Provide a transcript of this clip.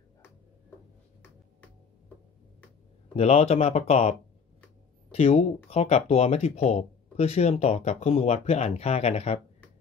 เดี๋ยวเราจะมาประกอบ ทิวเข้ากับตัว Matrix Probe เพื่อเชื่อมต่อกับเครื่องมือวัดเพื่ออ่านค่ากันนะครับ